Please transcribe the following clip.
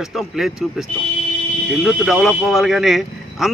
Place చూపిస్తాం. Pendurthi develop అవ్వాలి కానీ.